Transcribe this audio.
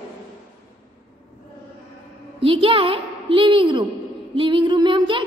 ये क्या है? Living room. Living room में हम क्या